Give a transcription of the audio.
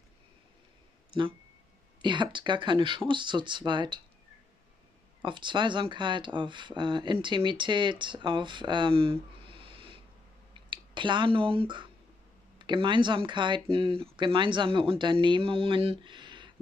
Na? Ihr habt gar keine Chance zu zweit. Auf Zweisamkeit, auf Intimität, auf Planung, Gemeinsamkeiten, gemeinsame Unternehmungen.